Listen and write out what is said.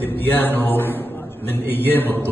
البيانو من أيام.